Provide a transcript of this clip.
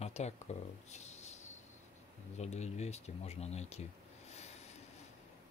А так за 2200 можно найти.